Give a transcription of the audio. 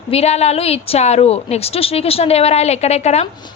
విరాళాలు ఇచ్చారు. నెక్స్ట్ శ్రీకృష్ణదేవరాయలు ఎక్కడెక్కడ?